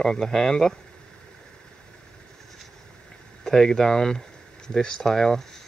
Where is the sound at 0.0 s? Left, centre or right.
Centre.